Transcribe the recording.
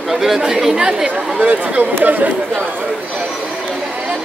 Cuando era chico mucho no me gustaba.